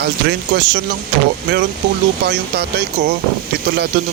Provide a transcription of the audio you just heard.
Aldrin, question lang po. Meron pong lupa yung tatay ko, titulado.